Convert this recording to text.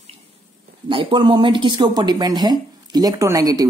Dipole moment किसके ऊपर depend है? इलेक्ट्रोनेगेटिविटी।